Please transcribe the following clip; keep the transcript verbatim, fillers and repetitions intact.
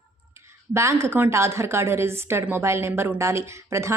Bank account, Aadhaar card, registered mobile number ఉండాలి. ప్రధాన.